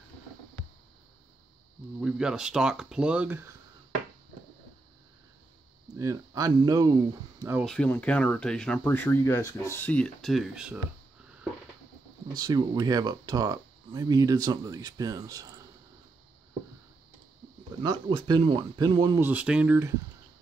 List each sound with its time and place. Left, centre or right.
2.0 s speech: centre
5.9 s speech: centre
7.6 s speech: centre
12.4 s speech: centre
17.8 s speech: centre